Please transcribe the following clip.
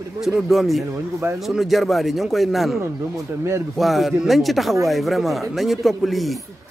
Sunu doom yi, sunu jarbaat yi, ñoo ngi koy naan. Waa nañ ci taxawaay vraiment, nañu topp lii.